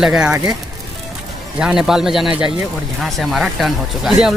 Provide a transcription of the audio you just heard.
लगा है आगे, जहाँ नेपाल में जाना है जाइए। और यहाँ से हमारा टर्न हो चुका है। हम।